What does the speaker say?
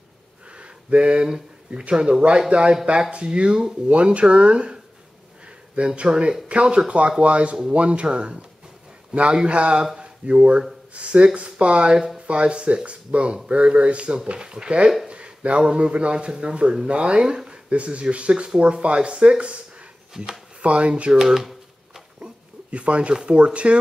Then you turn the right die back to you one turn, then turn it counterclockwise one turn. Now you have your 6, 5, 5, 6. Boom. Very, very simple. Okay? Now we're moving on to number 9. This is your 6, 4, 5, 6. You find your 4, 2.